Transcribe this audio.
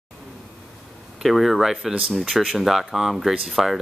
Okay, we're here at RightFitnessNutrition.com, GracieFighter.